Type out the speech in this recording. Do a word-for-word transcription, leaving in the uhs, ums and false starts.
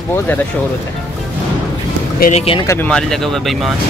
बहुत ज़्यादा शोर होता है। फिर एक इनका बीमारी लगा हुआ है बेईमान।